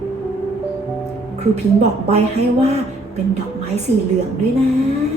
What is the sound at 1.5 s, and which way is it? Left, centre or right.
Speech, right.